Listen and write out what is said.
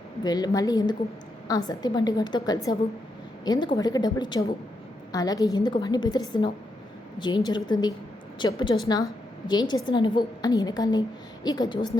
మళ్ళీ ఎందుకు ఆ సత్యబండి గారితో కలిసావు? ఎందుకు వాడికి డబ్బులు ఇచ్చావు? అలాగే ఎందుకు వాడిని బెదిరిస్తున్నావు? ఏం జరుగుతుంది చెప్పు జ్యోత్స్న, ఏం చేస్తున్నావు నువ్వు అని వెనకాలనే ఇక జ్యోత్స్న.